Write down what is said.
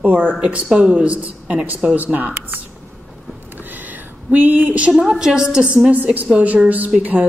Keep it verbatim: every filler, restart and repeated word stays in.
or exposed and exposed nots. We should not just dismiss exposures because